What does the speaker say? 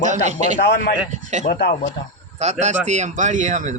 બતાવો ને મારી, બતાવો બતાવો. તતાસથી એમ પાડીએ અમે.